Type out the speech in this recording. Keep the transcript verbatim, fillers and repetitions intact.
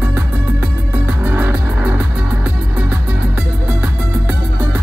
(no speech)